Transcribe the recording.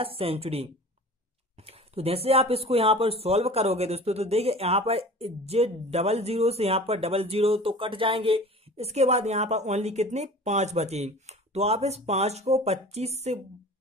Century. तो जैसे आप इसको यहाँ पर सॉल्व करोगे दोस्तों तो देखिए यहाँ पर जे 00 से यहाँ पर 00 तो कट जाएंगे। इसके बाद यहाँ पर ओनली कितने 5 बचे, तो आप इस 5 को 25 से